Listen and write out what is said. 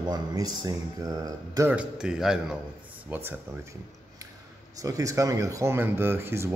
One missing, dirty, I don't know what's happened with him. So he's coming at home and his